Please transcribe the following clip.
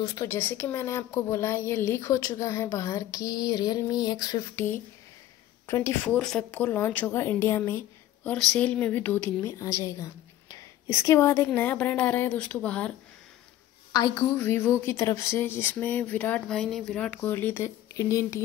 दोस्तों जैसे कि मैंने आपको बोला, ये लीक हो चुका है बाहर कि Realme X50 24 Feb को लॉन्च होगा इंडिया में और सेल में भी 2 दिन में आ जाएगा। इसके बाद एक नया ब्रांड आ रहा है दोस्तों बाहर, iQOO Vivo की तरफ से, जिसमें विराट भाई ने, Virat Kohli the Indian team.